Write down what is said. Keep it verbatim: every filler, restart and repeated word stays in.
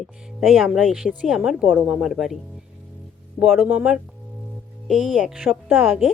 তাই আমরা এসেছি আমার বড় মামার বাড়ি। বড় মামার এই এক সপ্তাহ আগে।